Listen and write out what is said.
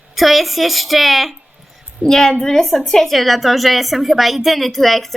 To jest jeszcze nie 23, za to, że jestem chyba jedyny tutaj, kto